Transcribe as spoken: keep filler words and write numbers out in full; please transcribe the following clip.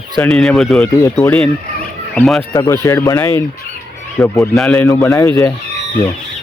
સણીને બધું હતું, એ તોડીને મસ્ત શેડ બનાવીને જો ભોજનાલયનું બનાવ્યું છે. જો.